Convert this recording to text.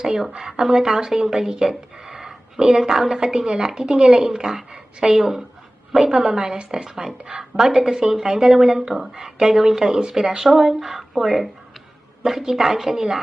Sa'yo ang mga tao sa iyong paligid. May ilang taong nakatingala, titingalain ka sa iyong maipamamalas this month. But at the same time, dalawa lang to. Gagawin kang inspirasyon or nakikitaan ka nila.